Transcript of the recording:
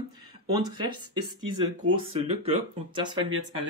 Und rechts ist diese große Lücke und das werden wir jetzt